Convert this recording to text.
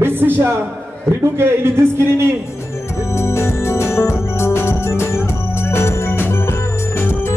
Risisha ridunge ili diski lini.